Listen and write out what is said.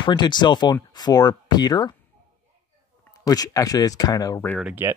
printed cell phone for Peter, which actually is kind of rare to get.